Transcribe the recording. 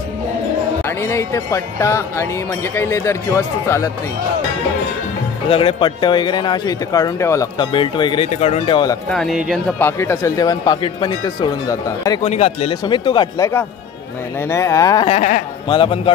आणि ना इथे पट्टा आणि म्हणजे काही लेदरची वस्तू चालत नाही. सगळे पट्टे वगैरे ना असे इथे काढून ठेवावं लागतं, बेल्ट वगैरे इथे काढून ठेवावं लागतं. आणि ज्यांचं पाकिट असेल ते पण पाकिट पण इथे सोडून जातात. अरे, कोणी घातलेले? सुमित, तू घातलाय का? नाही नाही नाही, मला पण.